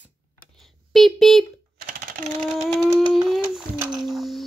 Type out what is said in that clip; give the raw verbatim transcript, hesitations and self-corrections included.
Piep, piep.